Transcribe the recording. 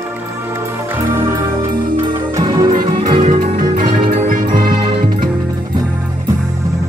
(no speech)